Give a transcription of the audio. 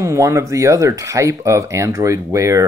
One of the other type of Android Wear